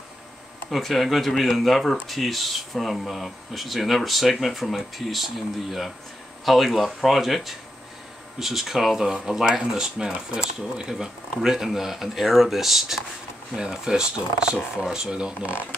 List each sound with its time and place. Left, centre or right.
0.7 s speech: centre